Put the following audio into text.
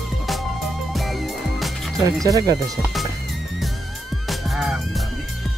चरचर गर्दैछ।